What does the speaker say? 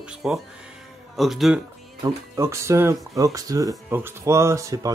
Ox 3, Ox 2, donc Ox 1, Ox 2, Ox 3, c'est par